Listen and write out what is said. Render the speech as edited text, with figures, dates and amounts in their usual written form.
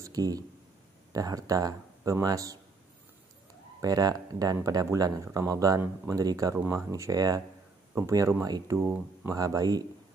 Rezeki dan harta, emas, perak dan pada bulan Ramadan mendirikan rumah, niscaya mempunyai rumah itu maha baik.